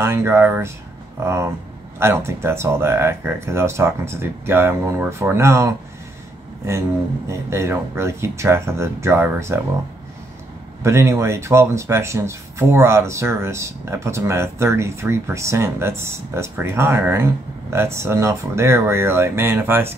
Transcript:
Drivers. I don't think that's all that accurate because I was talking to the guy I'm going to work for now, and they don't really keep track of the drivers that well. But anyway, 12 inspections, 4 out of service. That puts them at 33%. That's pretty high, right? That's enough there where you're like, man, if I